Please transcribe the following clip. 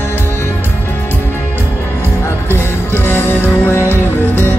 I've been getting away with it.